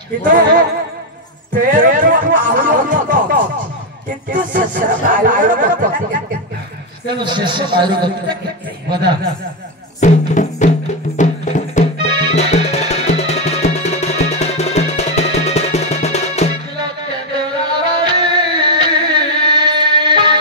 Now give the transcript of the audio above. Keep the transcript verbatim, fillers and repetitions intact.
କିନ୍ତୁ ତେରଠୁ ଆହୁରି ଅଧିକ ଅଛି, କିନ୍ତୁ ଶେଷର ବାୟୁର ଗତିଟା କେତେ? ତେଣୁ ଶେଷ ବାୟୁର ଗତିଟା କେତେ? ବଜା।